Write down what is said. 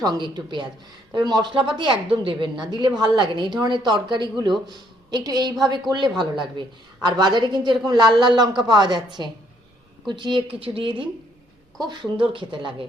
সঙ্গে একটু পেঁয়াজ। তবে মশলাপাতি একদম দেবেন না, দিলে ভাল লাগে না। এই ধরনের তরকারিগুলো একটু এইভাবে করলে ভালো লাগবে। আর বাজারে কিন্তু এরকম লাল লাল লঙ্কা পাওয়া যাচ্ছে, কুচিয়ে কিছু দিয়ে দিন, খুব সুন্দর খেতে লাগে।